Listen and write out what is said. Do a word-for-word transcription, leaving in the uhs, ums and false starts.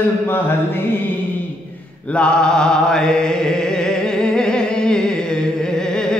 महली लाए।